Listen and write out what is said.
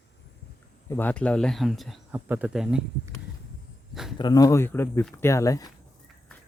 हे भात लावलं आहे आमच्या आप्पा त्यांनी. मित्रांनो, इकडे बिबट्या आलाय.